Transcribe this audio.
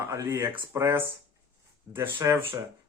AliExpress дешевше.